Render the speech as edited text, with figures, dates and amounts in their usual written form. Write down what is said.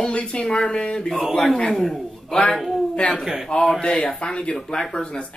Only Team Iron Man because of Black Panther. Black Panther all day. I finally get a black person that's